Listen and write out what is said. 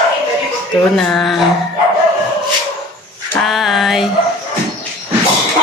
Ito na. Hi!